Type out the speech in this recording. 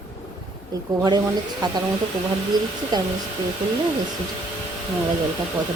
এই কভারের মধ্যে ছাতার মতো কভার দিয়ে দিচ্ছি, তার মধ্যে স্প্রে করলে এসির নোংরা জলটা পথে।